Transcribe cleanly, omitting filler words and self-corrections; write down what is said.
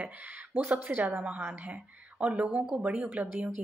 वो सबसे ज़्यादा महान है और लोगों को बड़ी उपलब्धियों के।